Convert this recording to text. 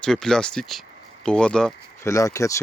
Ve plastik doğada felaket.